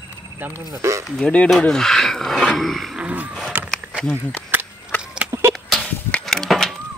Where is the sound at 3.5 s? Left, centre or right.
Centre.